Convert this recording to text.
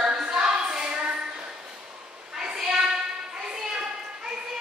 There. Hi, Sam. Hi, Sam. Hi, Sam.